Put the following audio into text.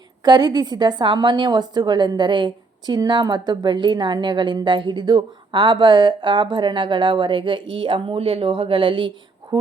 ಖರೀದಿಸಿದ ಸಾಮಾನ್ಯ ವಸ್ತುಗಳೆಂದರೆ ಚಿನ್ನ ಮತ್ತು ಬೆಳ್ಳಿ ನಾಣ್ಯಗಳಿಂದ ಹಿಡಿದು ಆಭರಣಗಳವರೆಗೆ. ಈ ಅಮೂಲ್ಯ ಲೋಹಗಳಲ್ಲಿ.